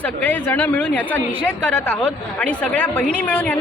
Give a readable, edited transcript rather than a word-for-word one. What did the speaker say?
सगळे जण मिळून ह्याचा निषेध करत आहोत आणि सगळ्या बहिणी मिळून ह्यांना.